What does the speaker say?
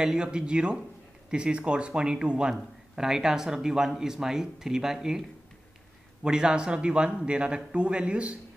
Value of the 0, this is corresponding to 1. Right answer of the 1 is my 3 by 8. What is the answer of the 1? There are the two values.